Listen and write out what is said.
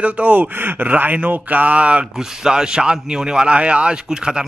दोस्तों राइनो का गुस्सा शांत नहीं होने वाला है आज, कुछ खतरनाक।